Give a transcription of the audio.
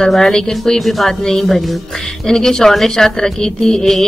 करवाया, लेकिन कोई भी बात नहीं बनी। इनके शौहर ने शर्त रखी थी।